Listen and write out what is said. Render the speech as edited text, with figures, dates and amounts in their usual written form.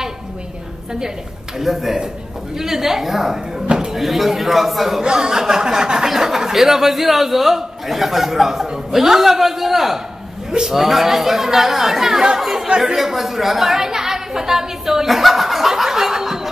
Something like that. I love that. You love that? Yeah. I love Fazura also. Era Fazira also? I love Fazura also. Oh, you love Fazura? Not this Fazura lah. The real Fazura lah. But right now I'm with Fatami, so you.